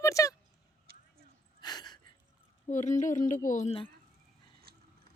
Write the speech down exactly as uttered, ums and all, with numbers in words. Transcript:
പിടിച്ചോ. ഉരുണ്ട് ഉരുണ്ട് പോകുന്ന.